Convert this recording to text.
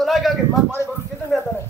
લાગ આગળ, મારે પાણી ભરવું કીધું મેં તને.